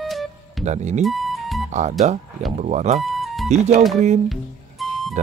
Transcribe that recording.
Dan ini ada yang berwarna hijau green.